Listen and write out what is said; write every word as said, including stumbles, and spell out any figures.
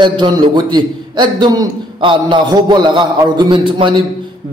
একজন লগতি একদম নহ'ব লগা আৰ্গুমেণ্ট মানে।